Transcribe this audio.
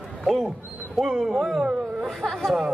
어유, 어유, 어유. 자.